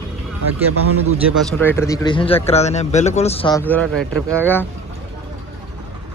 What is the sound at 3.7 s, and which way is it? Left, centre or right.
Speech, centre.